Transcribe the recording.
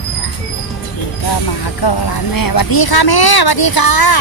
ก็มาก็ร้านแม่สวัสดีค่ะแม่สวัสดีค่ะ